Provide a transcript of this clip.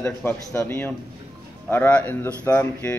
It Pakistani اُن، ہرا ہندوستان کہ۔